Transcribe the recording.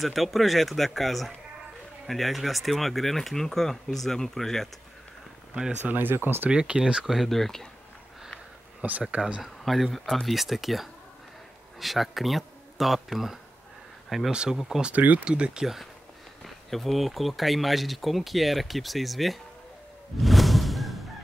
Até o projeto da casa. Aliás, gastei uma grana que nunca usamos o projeto. Olha só, nós ia construir aqui nesse corredor aqui. Nossa casa. Olha a vista aqui, ó. Chacrinha top, mano. Aí meu sogro construiu tudo aqui, ó. Eu vou colocar a imagem de como que era aqui pra vocês verem.